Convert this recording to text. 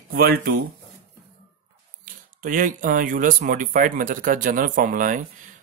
Equal to, तो ये Euler's modified method का जनरल फॉर्मूला है।